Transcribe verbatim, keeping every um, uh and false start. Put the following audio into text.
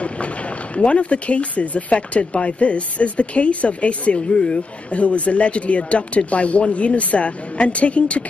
One of the cases affected by this is the case of Ese Oruru, who was allegedly adopted by one Yunusa and taken to